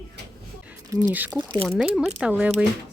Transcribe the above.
Ніж кухонний металевий.